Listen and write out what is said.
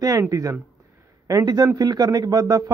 हैं antigen. Antigen fill करने के बाद द